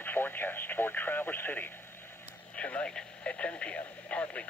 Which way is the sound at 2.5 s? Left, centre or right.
Left.